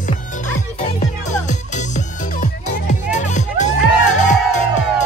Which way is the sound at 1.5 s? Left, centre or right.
Left.